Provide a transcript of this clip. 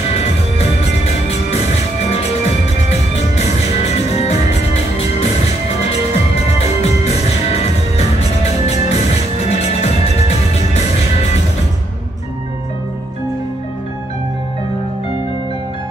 (no speech)